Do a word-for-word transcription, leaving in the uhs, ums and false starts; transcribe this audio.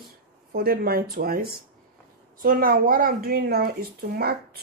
Folded mine twice. So now what I'm doing now is to mark.